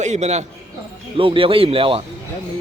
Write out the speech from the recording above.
อิ่มแล้วนะ ลูกเดียวก็อิ่มแล้วอ่ะ